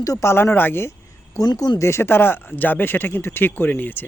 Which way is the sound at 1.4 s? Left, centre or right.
Left.